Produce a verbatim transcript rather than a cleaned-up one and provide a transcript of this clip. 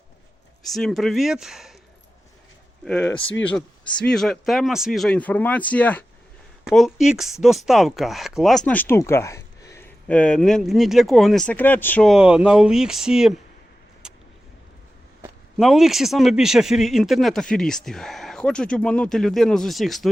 Всім привіт! Е, Свіжа, свіжа тема, свіжа інформація. O L X доставка. Класна штука. Е, Ні, ні для кого не секрет, що на O L X на O L X саме більше афері, інтернет-аферістів. Хочуть обманути людину з усіх сторін.